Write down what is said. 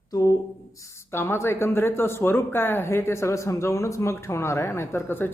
तो कामाचं एकंदरीत स्वरूप काय आहे ते सगळं समजावूनच मग ठेवणार आहे, नाहीतर कसं.